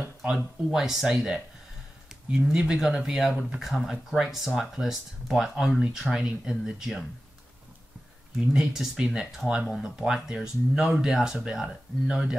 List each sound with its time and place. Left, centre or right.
0.0 s a sound: right
0.7 s speech: centre
2.5 s speech: centre
8.5 s speech: centre